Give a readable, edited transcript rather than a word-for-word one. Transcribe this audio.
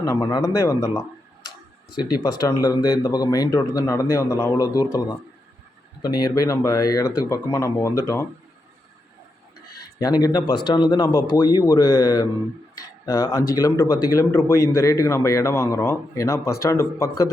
நம்ம நடந்தே வந்துடலாம். சிட்டி பஸ் ஸ்டாண்ட்லேருந்து இந்த பக்கம் மெயின் ரோட்லேருந்து நடந்தே வந்துடலாம். அவ்வளோ தூரத்தில் தான். இப்போ நியர்பை நம்ம இடத்துக்கு பக்கமாக நம்ம வந்துட்டோம். ஏன்னு கேட்டால் பஸ் ஸ்டாண்ட்லேருந்து நம்ம போய் ஒரு 5 கிலோமீட்டர் 10 கிலோமீட்டர் போய் இந்த ரேட்டுக்கு நம்ம இடம் வாங்குகிறோம். ஏன்னா பஸ் ஸ்டாண்டு பக்கத்து.